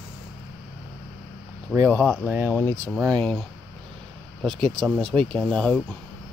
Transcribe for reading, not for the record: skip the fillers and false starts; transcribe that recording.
It's real hot now. We need some rain. Let's get some this weekend, I hope.